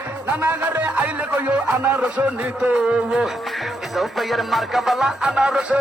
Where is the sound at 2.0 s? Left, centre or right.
Centre.